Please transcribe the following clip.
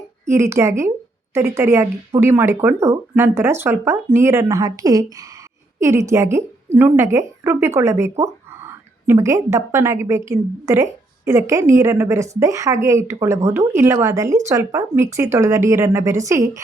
ಈ ರೀತಿಯಾಗಿ ತರಿ ತರಿಯಾಗಿ ಪುಡಿ ಮಾಡಿಕೊಂಡು ನಂತರ ಸ್ವಲ್ಪ ನೀರನ್ನು ಹಾಕಿ ಈ ರೀತಿಯಾಗಿ ನುಣ್ಣಗೆ ರುಬ್ಬಿಕೊಳ್ಳಬೇಕು. ನಿಮಗೆ ದಪ್ಪನಾಗಿ ಬೇಕಿದ್ದರೆ ಇದಕ್ಕೆ ನೀರನ್ನು ಬೆರೆಸದೆ ಹಾಗೆಯೇ ಇಟ್ಟುಕೊಳ್ಳಬಹುದು. ಇಲ್ಲವಾದಲ್ಲಿ ಸ್ವಲ್ಪ ಮಿಕ್ಸಿ ತೊಳೆದ ನೀರನ್ನು ಬೆರೆಸಿ.